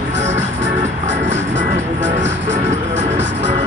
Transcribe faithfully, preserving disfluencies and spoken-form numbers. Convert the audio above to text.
I do my best, the world is mine.